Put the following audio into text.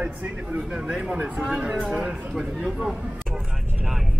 I'd seen it, but there was no name on it, so I didn't know it was hers. Where did you go? 4.99.